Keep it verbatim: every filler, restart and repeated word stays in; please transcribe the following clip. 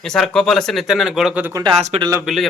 ఈసారి కోపాలు వస్తే నిత్యం నన్ను గొడవ కొద్దుకుంటే హాస్పిటల్లో బిల్లు.